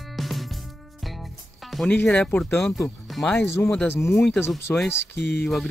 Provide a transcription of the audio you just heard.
O Níger é, portanto, mais uma das muitas opções que o